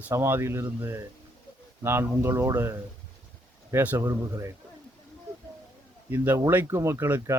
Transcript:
சமாதியிலிருந்து நான் உங்களோடு பேச விரும்புகிறேன். இந்த உழைக்கும் மக்களுக்காக.